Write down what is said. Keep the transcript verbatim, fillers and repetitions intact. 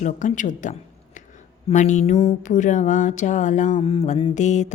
శ్లోకం చూద్దాం. మణినూపురవాచాలాం వందే.